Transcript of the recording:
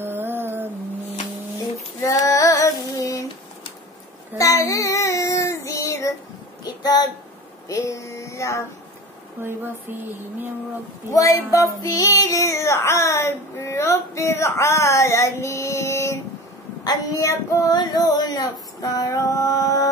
Mim. Alif Lam Mim. Tanzil kitabillah. Raiba fihi min rabbil Raiba fihi rabbil alamin. Am yaquluna iftara.